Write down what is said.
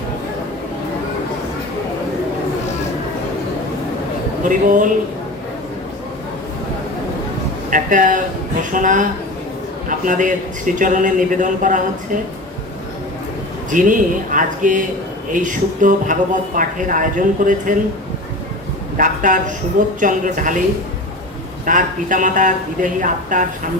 হরিবল। একটা ঘোষণা আপনাদের শ্রীচরণে নিবেদন করা হচ্ছে। যিনি আজকে এই শুদ্ধ ভাগবত পাঠের আয়োজন করেছেন, ডাক্তার সুবোধচন্দ্র ঢালি, তার পিতামাতার বিদেহী আত্মার শান্তি।